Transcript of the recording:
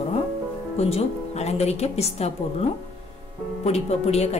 கொஞ்சம் அலங்கரிக்க பிஸ்தா பொருளும் பொடியாக.